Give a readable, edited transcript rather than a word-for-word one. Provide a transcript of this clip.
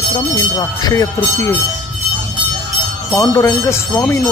என்ற அக்ஷய திருதியை பாண்டுரங்க சுவாமியினுடைய.